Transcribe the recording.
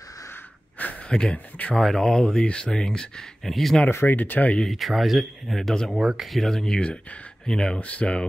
Again, tried all of these things, and he's not afraid to tell you. He tries it and it doesn't work. He doesn't use it, you know, so.